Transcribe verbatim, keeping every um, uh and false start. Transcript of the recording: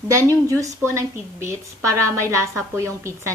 Then yung juice po ng tidbits para may lasa po yung pizza.